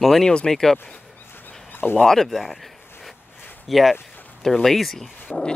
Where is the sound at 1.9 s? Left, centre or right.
Centre.